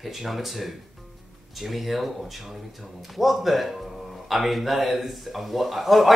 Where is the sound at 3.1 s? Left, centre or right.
Centre.